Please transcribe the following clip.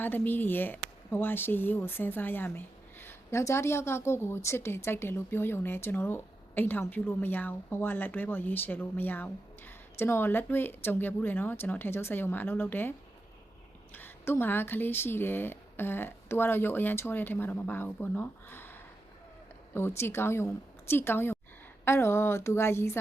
သမီးတွေရဲ့ဘဝရှေ့ရေးကိုစဉ်းစားရမယ်။ယောက်ျားတစ်ယောက်ကကိုယ့်ကိုချစ်တယ်ကြိုက်တယ်လို့ပြောရုံနဲ့ကျွန်တော်တို့အိမ်ထောင်ပြုလို့မရဘူး။ဘဝလက်တွဲဖော်ရွေးချယ်လို့မရဘူး။ကျွန်တော်လက်တွေ့ကြုံခဲ့ဖူးတယ်နော်။ကျွန်တော်အထည်ချုပ်စက်ရုံမှာအလုပ်လုပ်တယ်။သူ့မှာကလေးရှိတယ်။အဲသူကတော့ရုပ်အရမ်းချောတဲ့ထဲမှာတော့မပါဘူးပေါ့နော်။ဟိုကြည့်ကောင်းရုံကြည့်ကောင်းရုံအဲ့တော့သူကရည်း